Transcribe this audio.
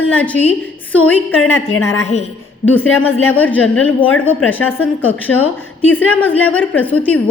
सोय करण्यात येणार आहे. दुसऱ्या मजल्यावर जनरल वॉर्ड व प्रशासन कक्ष, तिसऱ्या मजल्यावर प्रसूती.